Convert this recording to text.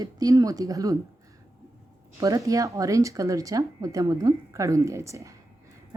3 मोती घालून परत या ऑरेंज कलरच्या मोत्यामधून काढून घ्यायचे.